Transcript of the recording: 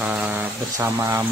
Bersama.